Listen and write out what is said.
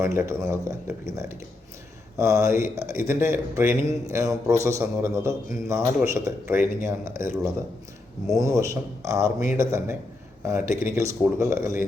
Letter നിങ്ങൾക്ക് ലഭിക്കുന്നതായിരിക്കും. ഇതിന്റെ ട്രെയിനിങ് പ്രോസസ്സ് എന്ന് പറയുന്നത് 4 വർഷത്തെ ട്രെയിനിങ്ങാണ് ഇതിലുള്ളത്. 3 വർഷം ആർമിയുടെ തന്നെ ടെക്നിക്കൽ സ്കൂളുകൾ അല്ലെങ്കിൽ.